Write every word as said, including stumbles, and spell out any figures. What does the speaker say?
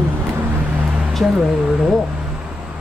Generator at all.